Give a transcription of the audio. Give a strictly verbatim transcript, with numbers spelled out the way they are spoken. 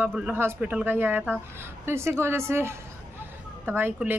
Hospital का ही आया था, तो इसी की वजह से दवाई को ले।